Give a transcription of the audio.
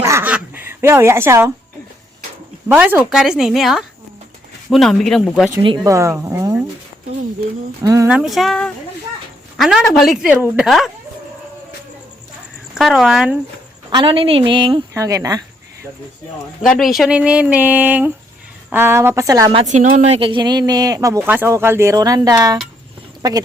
Uya-uya siya, oh. Ba, suka ris Nini, oh. Bunami gid ang bugas yun, ba? Oh. Nami siya. Ano, nagbalik si Ruda? Karon, ano ni Nining? Okay na. Graduation ni Nining. Mapasalamat si Nonoy kag si Nini. Mabukas ang kaldero nanda. Pakita.